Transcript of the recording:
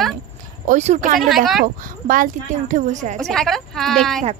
ঐশুর কাণ্ড দেখো, বালতিতে উঠে বসে আছে, দেখতে থাকো।